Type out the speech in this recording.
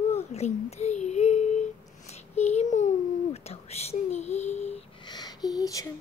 我淋的雨，一幕幕都是你，一尘。